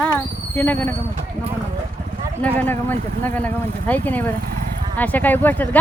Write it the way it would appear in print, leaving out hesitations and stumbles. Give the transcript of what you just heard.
हां, ते नग नग म्हणतात, नग नग नग नग म्हणतात, नग नग म्हणतात, आहे की नाही बरं? अशा काही गोष्टी.